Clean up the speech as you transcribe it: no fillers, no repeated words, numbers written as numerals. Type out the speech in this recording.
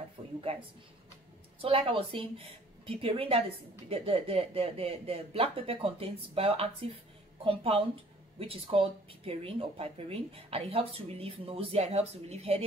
For you guys. So like I was saying, piperine, that is the black pepper contains bioactive compound which is called piperine or piperine, and it helps to relieve nausea, it helps to relieve headache.